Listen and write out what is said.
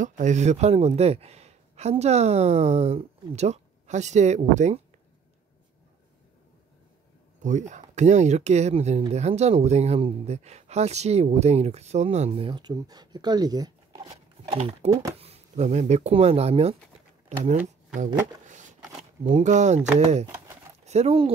다이소에서 파는 건데 한 잔이죠? 하시에 오뎅, 뭐 그냥 이렇게 하면 되는데 한 잔 오뎅 하면 되는데 하시 오뎅 이렇게 써놨네요. 좀 헷갈리게 이렇게 있고, 그 다음에 매콤한 라면 나고, 뭔가 이제 새로운.